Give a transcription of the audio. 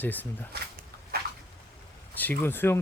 있습니다. 지금 수영.